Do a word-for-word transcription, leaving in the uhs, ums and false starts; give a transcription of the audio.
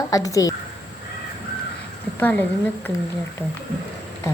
അത് ചെയ്തു. പലതും നിൽക്കുന്നില്ല കേട്ടോ.